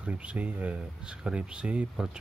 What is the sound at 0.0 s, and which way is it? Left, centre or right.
Speech, right.